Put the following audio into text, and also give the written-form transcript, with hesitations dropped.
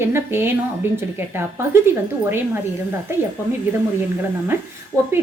என்ன பேணும் அப்படின்னு சொல்லி கேட்டால், பகுதி வந்து ஒரே மாதிரி இருந்தால் தான் எப்போவுமே விகிதமுறு எண்களை நம்ம ஒப்பீடு.